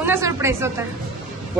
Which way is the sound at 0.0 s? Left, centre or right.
Centre.